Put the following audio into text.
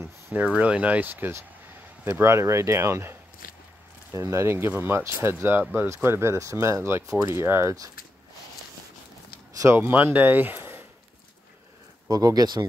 They're really nice because they brought it right down, and I didn't give them much heads up, but it was quite a bit of cement, like 40 yards. So Monday, we'll go get some